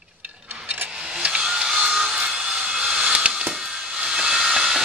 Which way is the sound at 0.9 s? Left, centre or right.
Centre.